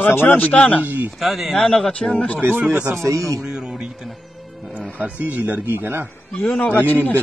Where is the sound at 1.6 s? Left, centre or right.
Centre.